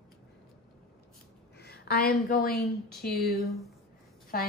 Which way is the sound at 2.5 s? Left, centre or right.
Centre.